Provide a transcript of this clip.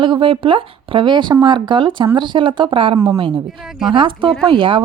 నాలుగు వైపులా ప్రవేశ మార్గాలు చంద్రశిలతో ప్రారంభమైనవి. మహాస్తూపం.